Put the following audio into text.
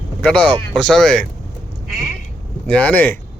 കേട്ടോ പ്രശാവേ, ഞാനേ.